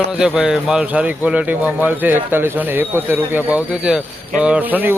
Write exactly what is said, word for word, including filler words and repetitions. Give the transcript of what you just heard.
છે ભાઈ માલ સારી ક્વોલિટીમાં માલ છે, એકતાલીસો ને એકોતેર રૂપિયા ભાવ થયો છે. અ, શનિ.